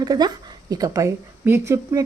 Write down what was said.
కదా, ఇకపై మీరు చెప్పిన.